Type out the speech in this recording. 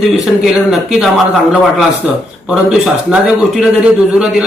व्यसन केलं तर नक्कीच आम्हाला चांगलं वाटलं असतं, परंतु शासनाच्या गोष्टीला जरी दुजोरा दिला.